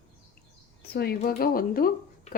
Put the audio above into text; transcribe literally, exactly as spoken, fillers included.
So ಇವಾಗ ಒಂದು.